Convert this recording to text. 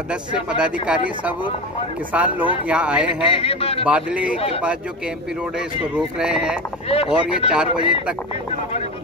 सदस्य पदाधिकारी सब किसान लोग यहाँ आए हैं। बादली के पास जो KMP road है इसको रोक रहे हैं और ये 4 बजे तक।